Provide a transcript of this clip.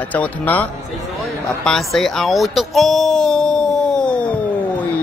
ចូលថ្នាក់បាទប៉ាសេឲ្យទៅអូយ។